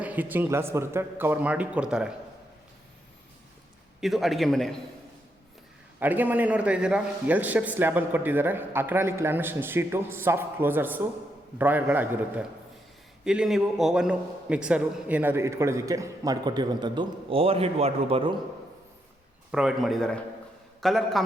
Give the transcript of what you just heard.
ಹಿಚಿಂಗ್ glass ಬರುತ್ತೆ, cover ಮಾಡಿ ಕೊಡ್ತಾರೆ. ಇದು ಅಡುಗೆ ಮನೆ. ಅಡುಗೆ ಮನೆ ನೋಡ್ತಾ ಇದ್ದೀರಾ, ಎಲ್ ಶೇಪ್ ಸ್ಲ್ಯಾಬಲ್ಲಿ ಕೊಟ್ಟಿದ್ದಾರೆ. Acrylic lamination sheet, soft ಕ್ಲೋಸರ್ಸು, ಡ್ರಾಯರ್ಗಳಾಗಿರುತ್ತೆ. ಇಲ್ಲಿ ನೀವು ಓವನ್ನು, ಮಿಕ್ಸರು ಏನಾದರೂ ಇಟ್ಕೊಳ್ಳೋದಕ್ಕೆ ಮಾಡಿಕೊಟ್ಟಿರುವಂಥದ್ದು. ಓವರ್ ಹೆಡ್ ವಾರ್ಡ್ರೋಬರು ಪ್ರೊವೈಡ್ ಮಾಡಿದ್ದಾರೆ. ಕಲರ್.